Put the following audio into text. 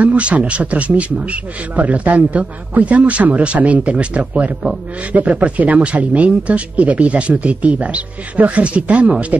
A nosotros mismos. Por lo tanto, cuidamos amorosamente nuestro cuerpo, le proporcionamos alimentos y bebidas nutritivas, lo ejercitamos de